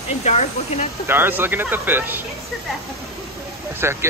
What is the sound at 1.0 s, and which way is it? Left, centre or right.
Speech, centre.